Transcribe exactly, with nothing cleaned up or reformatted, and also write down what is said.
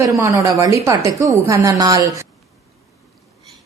பெருமானோட வழிபாட்டுக்கு உகந்த நாள்.